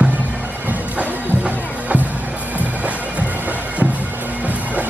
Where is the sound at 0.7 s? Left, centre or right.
Right.